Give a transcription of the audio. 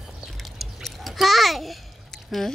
Hi.